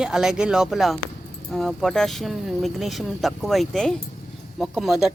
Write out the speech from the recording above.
అలాగే లోపల potassium, magnesium తక్కువైతే మొక్క మొదట.